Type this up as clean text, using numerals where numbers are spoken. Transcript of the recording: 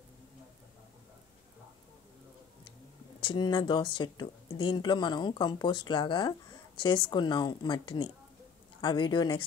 చిన్న దోస చెట్టు. దీంట్లో మనం కంపోస్ట్ లాగా చేసుకున్నాం మట్టిని. ఆ వీడియో నెక్స్ట్.